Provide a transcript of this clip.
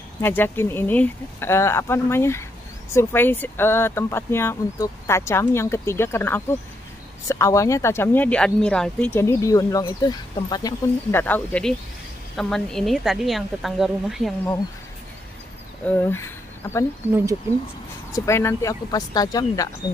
Ngajakin ini apa namanya, survei tempatnya untuk tacam yang ketiga, karena aku awalnya tacamnya di Admiralty, jadi di Yunlong itu tempatnya aku nggak tahu. Jadi teman ini tadi yang tetangga rumah yang mau apa nih, nunjukin supaya nanti aku pas tajam nggak.